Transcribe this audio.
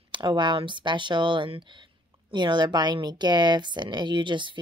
Oh, wow, I'm special. And, you know, they're buying me gifts, and you just